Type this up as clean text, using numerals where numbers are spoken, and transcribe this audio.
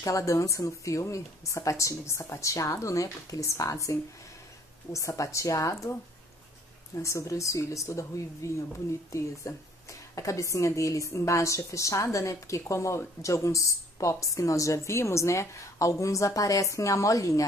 Que ela dança no filme, o sapatinho do sapateado, né? Porque eles fazem o sapateado nas sobrancelhas, toda ruivinha, boniteza. A cabecinha deles embaixo é fechada, né? Porque como de alguns pops que nós já vimos, né? Alguns aparecem a molinha.